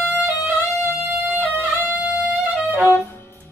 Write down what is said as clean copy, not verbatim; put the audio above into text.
(no speech)